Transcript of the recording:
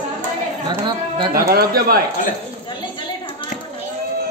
ઢાંકણ આપજે ભાઈ.